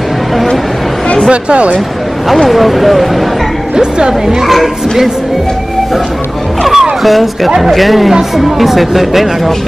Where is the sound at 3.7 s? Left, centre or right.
Right.